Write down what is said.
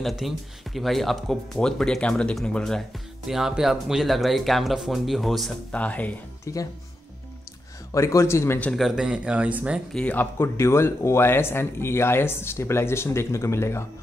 Nothing कि भाई आपको बहुत बढ़िया कैमरा देखने को मिल रहा है। तो यहाँ पे आप मुझे लग रहा है ये कैमरा फ़ोन भी हो सकता है, ठीक है। और एक और चीज़ मेंशन करते हैं इसमें कि आपको dual OIS and EIS stabilization देखने को मिलेगा।